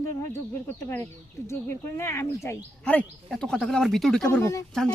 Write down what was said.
সুন্দরভাবে যোগ বের করতে পারে, তুই যোগ বের করে নে, আমি যাই। আরে এত কথা বলে আমার ভিতর ঢুকে পড়বো। যান।